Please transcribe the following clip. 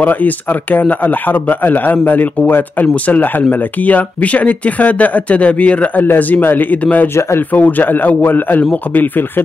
ورئيس أركان الحرب العامة للقوات المسلحة الملكية بشأن اتخاذ التدابير اللازمة لإدماج الفوج الأول المقبل في الخدمة.